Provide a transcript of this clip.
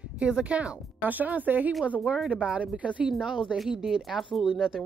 his account. Now, Sean said he wasn't worried about it because he knows that he did absolutely nothing.